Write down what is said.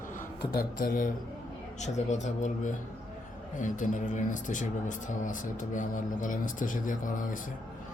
তো ডাক্তারের সাথে কথা বলবে। জেনারেল অ্যানেস্থেশিয়ার ব্যবস্থাও আছে, তবে আমার লোকাল অ্যানেস্থেশিয়া দিয়ে করা হয়েছে।